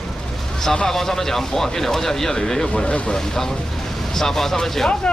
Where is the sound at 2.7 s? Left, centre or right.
Left.